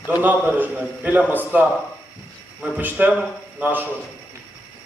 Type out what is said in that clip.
До набережної, біля моста ми почтемо нашу.